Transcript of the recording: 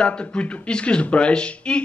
Които искаш да правиш и